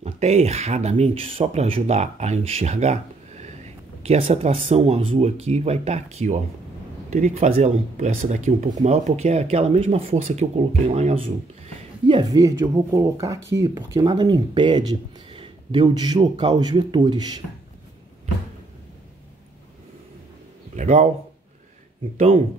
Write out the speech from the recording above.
Até erradamente, só para ajudar a enxergar, que essa tração azul aqui vai estar aqui, ó. Teria que fazer essa daqui um pouco maior, porque é aquela mesma força que eu coloquei lá em azul. E a verde eu vou colocar aqui, porque nada me impede de eu deslocar os vetores. Legal? Então,